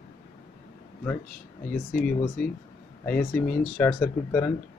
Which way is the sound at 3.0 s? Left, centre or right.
Centre.